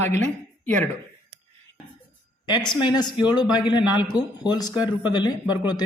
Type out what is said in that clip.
ಭಾಗಿಲೆ 2. X minus 7 ಭಾಗಿಲೆ 4 whole square ರೂಪದಲ್ಲಿ ಬರ್ಕೊಳ್ತೀನಿ.